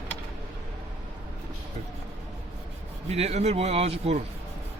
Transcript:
Bir de ömür boyu ağacı korur.